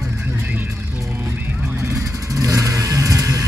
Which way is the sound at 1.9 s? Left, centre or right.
Right.